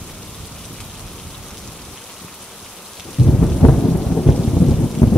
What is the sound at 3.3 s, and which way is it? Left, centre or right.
Thunder, centre.